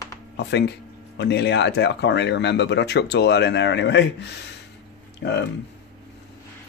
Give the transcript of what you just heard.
I think, or nearly out of date. I can't really remember, but I chucked all that in there anyway.